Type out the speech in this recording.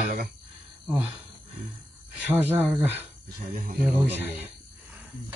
ꯑꯣ, ꯁꯥ ꯆꯥꯔꯒ ꯄꯩꯁꯥꯗꯤ ꯍꯥꯟꯅ ꯂꯧꯔꯝꯃꯦꯕ꯫